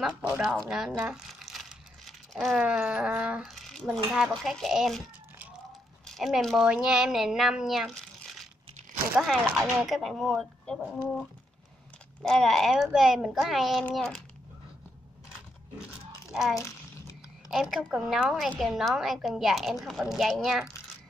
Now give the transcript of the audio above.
Mất bộ đồ nên mình thay bộ khác cho em. Em này 10 nha, em này 5 nha. Mình có hai loại nha, các bạn mua, các bạn mua. Đây là em B, mình có hai em nha. Đây. Em không cần nón, em cần nón, em cần giày, em không cần giày nha.